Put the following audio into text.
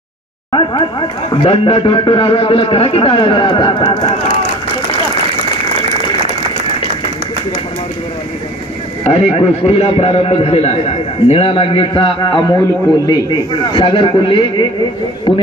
दंड ठोकतो डाव्या बाजूला, करा की टाळ्या जरा आता. आणि कुस्तीला प्रारंभ झालेला आहे. निळा लांगेचा अमोल कोल्हे, सागर कोल्हे, पुणे.